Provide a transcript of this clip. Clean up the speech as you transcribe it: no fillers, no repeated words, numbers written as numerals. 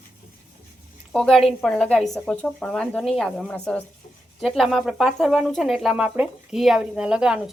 ઓગાળીને પણ લગાવી શકો છો, પણ વાંધો નહીં આવે. હમણાં સરસ જેટલામાં આપણે પાથરવાનું છે ને એટલામાં આપણે ઘી આવી રીતના લગાવવાનું છે.